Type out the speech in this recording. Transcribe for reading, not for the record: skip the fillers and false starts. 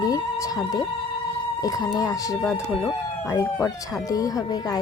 ছাদে, এখানে আশীর্বাদ হলো। আর এরপর ছাদেই হবে গায়ে।